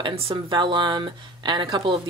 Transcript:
And some vellum and a couple of